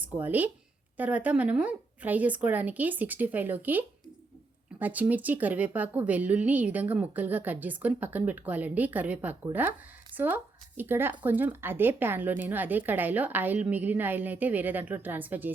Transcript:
చేసుకోవాలి. తర్వాత మనము ఫ్రై చేసుకోవడానికి 65లోకి పచ్చిమిర్చి, కరివేపాకు, వెల్లుల్ని ఈ విధంగా ముక్కలుగా కట్ చేసుకొని పక్కన పెట్టుకోవాలండి. కరివేపాకు కూడా. సో ఇక్కడ కొంచెం అదే ప్యాన్లో నేను అదే కడాయిలో ఆయిల్, మిగిలిన ఆయిల్ని అయితే వేరే దాంట్లో ట్రాన్స్ఫర్ చేసి.